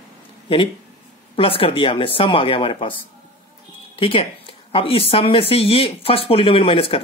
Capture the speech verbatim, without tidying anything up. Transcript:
यानी प्लस कर दिया हमने, सम आ गया हमारे पास, ठीक है। अब इस सम में से ये first polynomial minus कर।